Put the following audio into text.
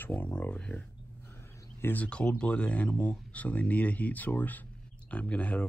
Warmer over here. He is a cold-blooded animal, so they need a heat source. I'm gonna head over.